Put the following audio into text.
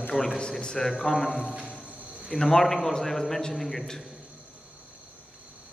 Told this. It's a common. In the morning also I was mentioning it.